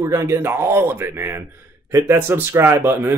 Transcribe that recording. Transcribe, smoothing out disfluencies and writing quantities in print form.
We're going to get into all of it, man. Hit that subscribe button and